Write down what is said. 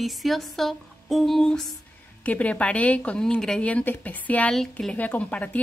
Delicioso hummus que preparé con un ingrediente especial que les voy a compartir.